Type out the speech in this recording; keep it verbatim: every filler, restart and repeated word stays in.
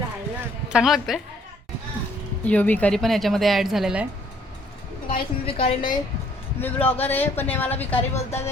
चांगलं लागतंय. यो भिकारी पण याच्यामध्ये ॲड झालेला आहे. गाईस, मी भिकारी नाही, मी ब्लॉगर आहे, पण हे मला भिकारी बोलतात.